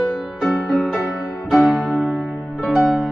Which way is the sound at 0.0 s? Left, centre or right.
Centre.